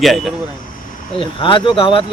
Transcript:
आहे का? हा जो गावातला.